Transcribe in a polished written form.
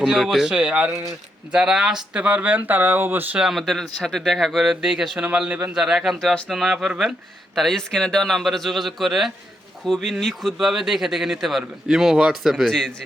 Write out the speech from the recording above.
জি অবশ্যই। আর যারা আসতে পারবেন তারা অবশ্যই আমাদের সাথে দেখা করে দেখে শুনে মাল নেবেন। যারা একান্ত আসতে না পারবেন তারা স্ক্রিনে দেওয়া নাম্বারে যোগাযোগ করে খুবই নিখুঁতভাবে দেখে দেখে নিতে পারবেন। ইমো হোয়াটসঅ্যাপে। জি জি।